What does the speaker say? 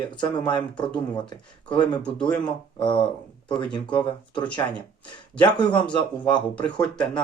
Це ми маємо продумувати, коли ми будуємо поведінкове втручання. Дякую вам за увагу. Приходьте на